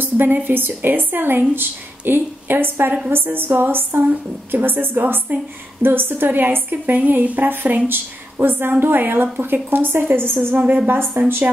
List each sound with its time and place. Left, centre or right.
0.0 s a woman's voice: right
10.5 s a woman's voice: right
10.9 s a woman's voice: right